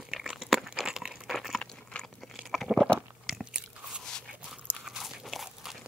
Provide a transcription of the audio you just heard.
(no speech)